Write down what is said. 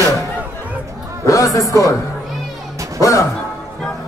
What's the score? Hola.